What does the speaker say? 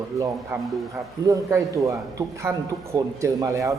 ลองทำดูครับ เรื่องใกล้ตัวทุกท่านทุกคนเจอมาแล้ว